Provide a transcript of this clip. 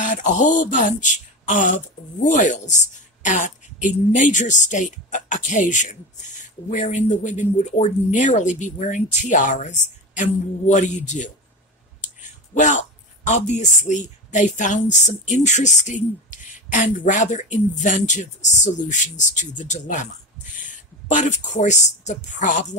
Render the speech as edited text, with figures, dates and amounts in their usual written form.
A whole bunch of royals at a major state occasion wherein the women would ordinarily be wearing tiaras, and what do you do? Well, obviously, they found some interesting and rather inventive solutions to the dilemma. But of course, the problem